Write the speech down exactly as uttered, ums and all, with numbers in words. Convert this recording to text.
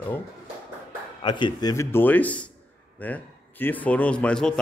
Então, aqui teve dois, né, que foram os mais votados.